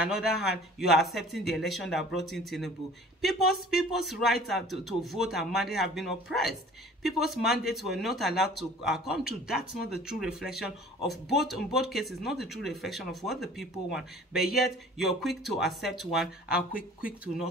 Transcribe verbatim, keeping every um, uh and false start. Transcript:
Another hand, you are accepting the election that brought in Tinubu. People's, people's right to, to vote and mandate have been oppressed. People's mandates were not allowed to uh, come true. That's not the true reflection of both, in both cases, not the true reflection of what the people want. But yet, you're quick to accept one and quick, quick to not.